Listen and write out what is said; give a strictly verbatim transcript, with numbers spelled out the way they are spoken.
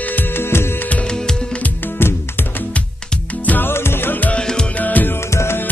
Saoni nayo nayo nayo.